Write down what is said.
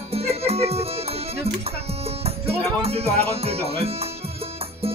Ne bouge pas. Elle rentre dedans, vas-y.